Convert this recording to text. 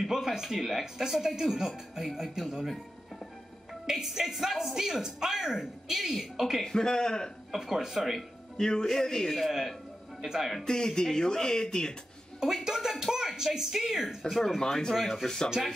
We both have steel, Lex. That's what I do. Look, I build already. It's not steel, it's iron, idiot. Okay. Of course, sorry. You idiot. It's iron. Didi, you idiot. We don't have torch. I scared. That's what it reminds me of for some reason.